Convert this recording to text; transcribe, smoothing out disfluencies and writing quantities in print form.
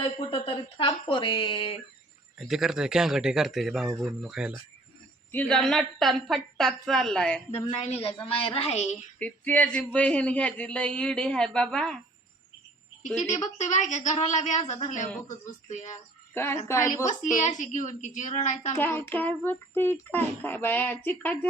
कुठं तरी थांब पोरे. आणि ते करते कॅंगटे करते भाऊ बहिणी खायला. तिचा नट्टान फट्टा चाललाय. दम नाही निघायचा माय राय. ती त्याची बहीण ह्याची लय इडी आहे बाबा. ती किती बघतोय बायका घराला बी असा धरल्या बघत बसतोय या. आणि काय काय खाली बसली बघतोय? अशी घेऊन की जी रडाय चालू करतो. काय काय बघते, काय काय बाया चिका.